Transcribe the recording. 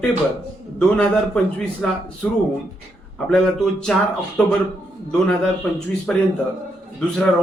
September 2025ला सुरू होऊन आपल्याला तो 4 ऑक्टोबर 2025पर्यंत दुसरा राऊंड.